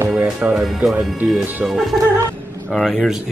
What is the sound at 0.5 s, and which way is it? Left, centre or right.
A man's voice, centre.